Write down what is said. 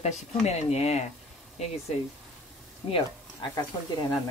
싶으면은 예, 여기서 미역 아까 손질해 놨는.